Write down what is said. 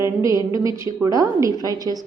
2 ఎండుమిర్చి కూడా deep fry.